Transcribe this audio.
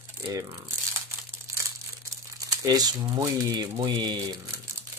Es muy, muy.